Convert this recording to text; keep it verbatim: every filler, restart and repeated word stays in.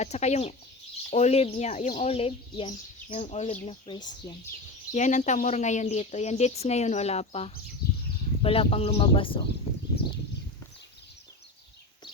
At saka yung olive niya, yung olive, yan. Yung olive na fresh yan. Yan ang tamor ngayon dito. Yan dates ngayon wala pa. Wala pang lumabas oh.